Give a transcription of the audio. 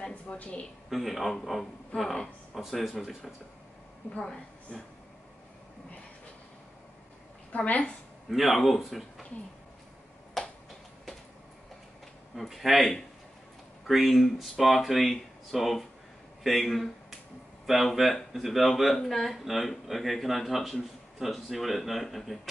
Expensive or cheap? Okay, I'll say this one's expensive. You promise? Yeah. Okay. Promise? Yeah, I will. Seriously. Okay. Okay. Green, sparkly sort of thing. Velvet. Is it velvet? No. No. Okay, can I touch and see what it? No. Okay.